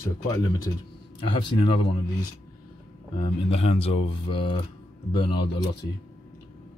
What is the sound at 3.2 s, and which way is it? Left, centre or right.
Speech, left.